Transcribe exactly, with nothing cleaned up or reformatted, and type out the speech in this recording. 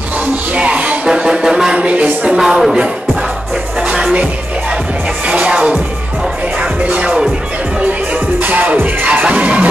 Yeah, the, the, the money is the motive. With the money, if it ugly, it's chaotic. Okay, I'm reloaded. Better pull it if you told it. I buy.